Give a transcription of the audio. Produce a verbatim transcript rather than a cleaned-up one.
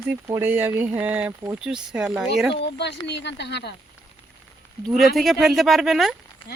তুই পড়ে যাবি। হ্যাঁ, প্রচুর শ্যালা। এরা অভ্যাস নেই এখান থেকে হাঁটার। দূরে থেকে ফেলতে পারবে না।